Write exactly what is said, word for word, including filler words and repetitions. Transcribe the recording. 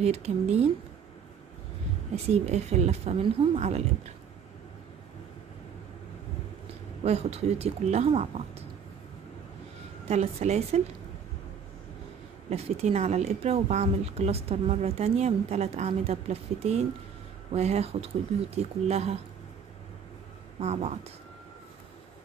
غير كاملين، هسيب آخر لفة منهم على الإبرة واخد خيوطي كلها مع بعض. ثلاث سلاسل، لفتين على الإبرة، وبعمل cluster مرة تانية من ثلاث أعمدة بلفتين، وهاخد خيوطي كلها مع بعض.